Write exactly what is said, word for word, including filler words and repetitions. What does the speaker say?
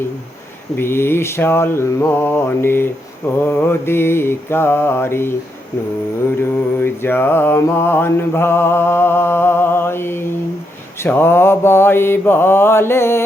বিশাল মনে অধিকারী নুরুজ্জামান ভাই। সবাই বলে।